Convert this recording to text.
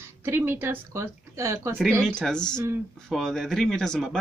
3 meters cost 3 meters. For the 3 meters.